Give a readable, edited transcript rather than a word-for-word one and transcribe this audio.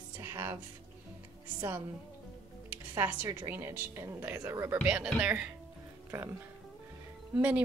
To have some faster drainage, and there's a rubber band in there from many.